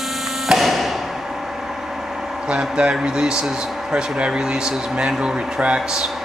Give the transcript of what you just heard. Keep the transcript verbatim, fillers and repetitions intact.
Clamp die releases, pressure die releases, mandrel retracts.